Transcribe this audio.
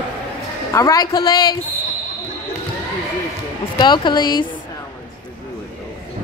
All right, Khalees. Let's go, Khalees.